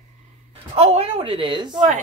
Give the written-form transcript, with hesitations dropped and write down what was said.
Oh, I know what it is. What?